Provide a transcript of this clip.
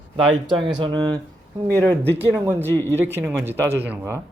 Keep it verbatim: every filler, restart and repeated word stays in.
나 입장에서는 흥미를 느끼는 건지 일으키는 건지 따져주는 거야.